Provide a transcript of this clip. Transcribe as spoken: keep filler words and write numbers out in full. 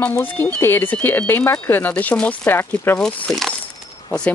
Uma música inteira. Isso aqui é bem bacana, ó. Deixa eu mostrar aqui pra vocês. Ó, você